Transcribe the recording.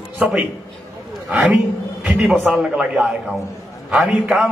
सबै हामी थिति बसाल्नका लागि आएका हौँ। हामी काम।